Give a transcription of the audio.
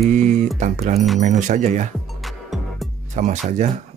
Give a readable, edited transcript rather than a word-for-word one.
Di tampilan menu saja ya, sama saja.